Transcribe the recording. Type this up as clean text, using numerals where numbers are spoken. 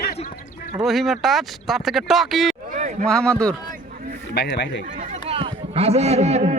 রহিমের টাচ, তার থেকে টকি মাহমাদুর। বাইরে বাইরে।